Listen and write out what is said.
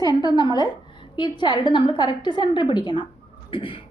Centre നമ്മൾ ഈ ചരട് നമ്മൾ കറക്റ്റ് സെൻറ്ററിൽ പിടിക്കണം.